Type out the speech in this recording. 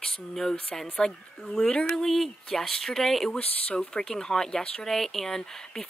No sense. Like literally yesterday, it was so freaking hot yesterday, and before